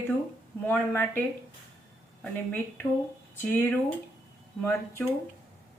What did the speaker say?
લીધું મોણ માટે અને મીઠું, જીરું, મરચું.